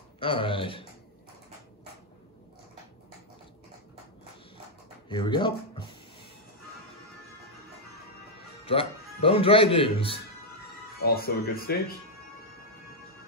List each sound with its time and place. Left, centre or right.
0.2 s speech: centre
5.1 s speech: centre
8.6 s speech: centre